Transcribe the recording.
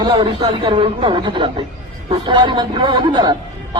ಜಿಲ್ಲಾ ವರಿಷ್ಠಾಧಿಕಾರಿಗಳು ಕೂಡ ಹೋಗಿದ್ರಂತೆ, ಉಸ್ತುವಾರಿ ಮಂತ್ರಿಗಳು ಹೋಗಿದ್ದಾರೆ.